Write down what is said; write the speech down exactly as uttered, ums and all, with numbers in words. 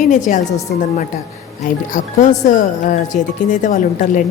నేనే చేయాల్సి వస్తుందన్నమాట. అఫ్కోర్స్ చేతి కింద అయితే వాళ్ళు ఉంటారులేండి.